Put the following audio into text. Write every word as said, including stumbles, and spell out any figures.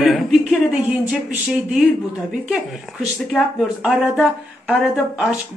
Bir kere de yenecek bir şey değil bu tabii ki. Kışlık yapmıyoruz. Arada arada aşk.